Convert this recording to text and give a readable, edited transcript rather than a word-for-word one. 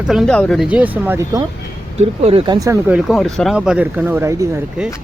இடத்துலேருந்து அவருடைய ஜீவசமாதிக்கும் திருப்பூர் கந்தசாமி கோயிலுக்கும் ஒரு சுரங்கப்பாதை இருக்குன்னு ஒரு ஐதீகம் இருக்குது.